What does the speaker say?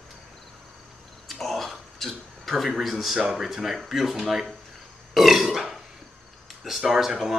Oh, just perfect reason to celebrate tonight. Beautiful night. The stars have aligned.